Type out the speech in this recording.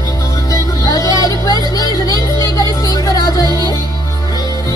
Okay, I request please rings लेकर stage पर आ जाइए।